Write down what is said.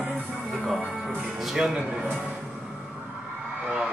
그러니까 그렇게 어디였는데. 와.